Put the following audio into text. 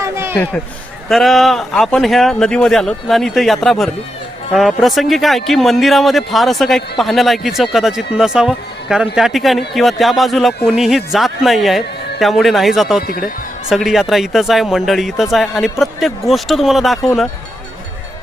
तर आपण ह्या नदीमध्ये आलो आणि इथे यात्रा भरली. प्रसंगी काय की मंदिरामध्ये फार असं काही पाहण्यालायकीचं कदाचित नसावं, कारण त्या ठिकाणी किंवा त्या बाजूला कोणीही जात नाही आहे, त्यामुळे नाही जात आहोत तिकडे. सगळी यात्रा इथंच आहे, मंडळी इथंच आहे आणि प्रत्येक गोष्ट तुम्हाला दाखवणं.